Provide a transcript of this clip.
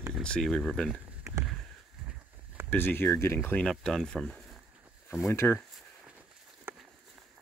You can see we've been busy here getting cleanup done from winter.